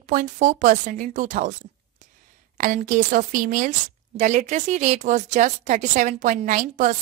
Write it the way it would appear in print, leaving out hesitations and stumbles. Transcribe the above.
8.4% in 2000. And in case of females, the literacy rate was just 37.9%